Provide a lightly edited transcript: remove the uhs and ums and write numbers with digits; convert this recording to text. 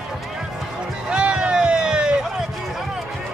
Hey!